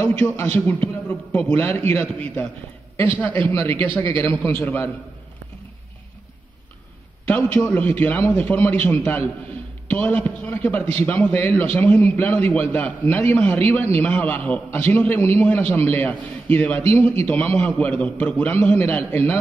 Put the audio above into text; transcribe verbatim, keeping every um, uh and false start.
Taucho hace cultura popular y gratuita. Esa es una riqueza que queremos conservar. Taucho lo gestionamos de forma horizontal. Todas las personas que participamos de él lo hacemos en un plano de igualdad, nadie más arriba ni más abajo. Así nos reunimos en asamblea y debatimos y tomamos acuerdos, procurando generar el nada.